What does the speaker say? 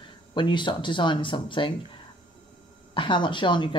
When you start designing something, how much yarn you're